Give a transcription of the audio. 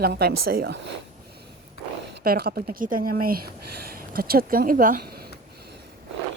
Walang time sa'yo. Pero kapag nakita niya may kachat kang iba,